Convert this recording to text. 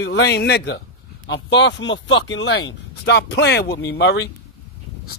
Lame nigga. I'm far from a fucking lame. Stop playing with me, Murray.